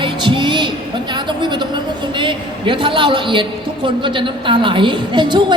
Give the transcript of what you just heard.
ชี้ปัญญาต้องวิ่งไปตรงนั้นตรงนี้ เดี๋ยวถ้าเล่าละเอียดทุกคนก็จะน้ำตาไหล เป็นช่วง